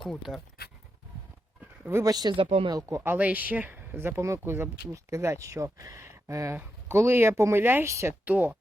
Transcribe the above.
Хутор. Вибачте за помилку, але ще за помилку забув сказати, що коли я помиляюся, то.